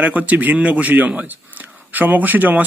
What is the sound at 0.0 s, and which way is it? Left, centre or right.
A man's voice, right.